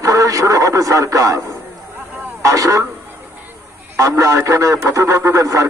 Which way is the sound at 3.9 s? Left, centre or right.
Right.